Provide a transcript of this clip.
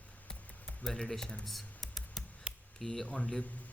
व्हॅलिडेशन्स की ओनली.